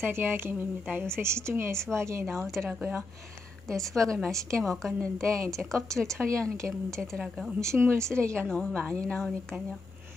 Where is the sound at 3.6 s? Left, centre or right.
Centre.